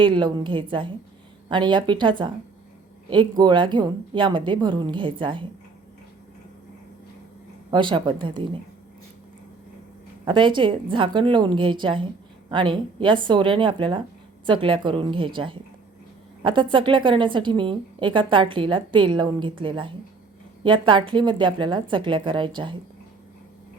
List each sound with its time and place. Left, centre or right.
0.0 s a woman's voice: centre
7.7 s a woman's voice: right
10.2 s a woman's voice: right